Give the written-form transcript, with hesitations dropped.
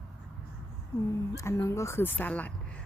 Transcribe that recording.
อันนั้นก็คือสลัด